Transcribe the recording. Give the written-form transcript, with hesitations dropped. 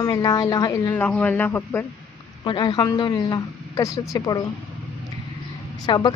में ला इलाहा इल्लल्लाह अल्लाहु अकबर और अल्हम्दुलिल्लाह कसरत से पढ़ो। सहाबा।